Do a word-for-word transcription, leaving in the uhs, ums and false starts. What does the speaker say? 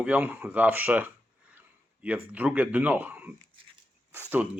Mówią, zawsze jest drugie dno w studni.